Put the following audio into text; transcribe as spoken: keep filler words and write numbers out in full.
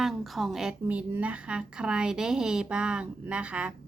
ของแอดมินนะคะ ใครได้เฮบ้างนะคะ